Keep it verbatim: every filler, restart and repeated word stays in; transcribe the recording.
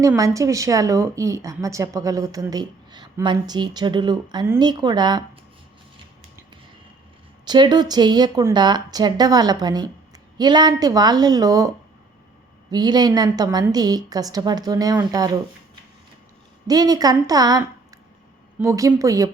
మంచి విషయాలు ఈ అమ్మ చెప్పగలుగుతుంది. మంచి చెడులు అన్నీ కూడా చెడు చెయ్యకుండా చెడ్డ వాళ్ళ పని. ఇలాంటి వాళ్ళల్లో వీలైనంత మంది కష్టపడుతూనే ఉంటారు. దీనికంతా ముగింపు.